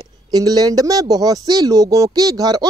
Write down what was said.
England में बहुत से लोगों के घर और।